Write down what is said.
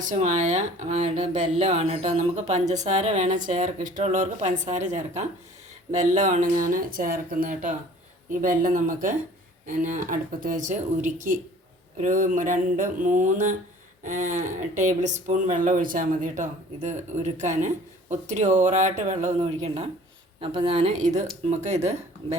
ആവശ്യമായ ബെല്ലമാണ് കേട്ടോ. നമുക്ക് പഞ്ചസാര വേണം ചേർക്കാം, ഇഷ്ടമുള്ളവർക്ക് പഞ്ചസാര ചേർക്കാം. വെല്ലമാണ് ഞാൻ ചേർക്കുന്നത് കേട്ടോ. ഈ വെല്ലം നമുക്ക് പിന്നെ അടുപ്പത്ത് വെച്ച് ഉരുക്കി ഒരു 2-3 ടേബിൾ സ്പൂൺ വെള്ളം ഒഴിച്ചാൽ മതി കേട്ടോ. ഇത് ഉരുക്കാൻ ഒത്തിരി ഓവറായിട്ട് വെള്ളമൊന്നും ഒഴിക്കണ്ട. അപ്പോൾ ഞാൻ നമുക്കിത്.